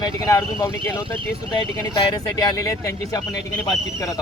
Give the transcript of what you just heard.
या ठिकाणी अर्जुन भाऊनी केलं होतं, ते सुद्धा या ठिकाणी तयारीसाठी आलेले आहेत. त्यांच्याशी आपण या ठिकाणी बातचीत करत आहोत.